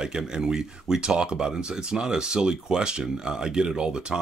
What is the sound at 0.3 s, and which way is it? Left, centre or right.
Speech, centre.